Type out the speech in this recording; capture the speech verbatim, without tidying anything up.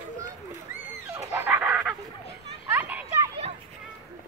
I'm gonna got you.